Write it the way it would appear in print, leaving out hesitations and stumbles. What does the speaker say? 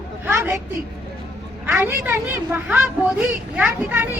हा व्यक्ती आणि त्यांनी महाबोधी या ठिकाणी.